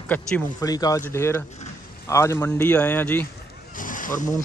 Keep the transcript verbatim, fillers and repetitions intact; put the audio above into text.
कच्ची मूंगफली का आज ढेर, आज मंडी आए हैं जी और मूंग।